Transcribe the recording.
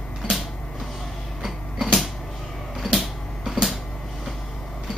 (no speech)